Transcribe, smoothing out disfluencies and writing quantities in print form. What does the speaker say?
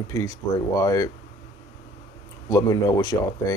In peace, Bray Wyatt. Let me know what y'all think.